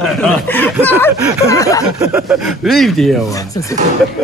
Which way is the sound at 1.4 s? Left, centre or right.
Centre.